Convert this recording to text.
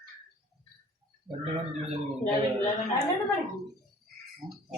2 மணி டியூஷனுக்கு. 12 மணிக்கு.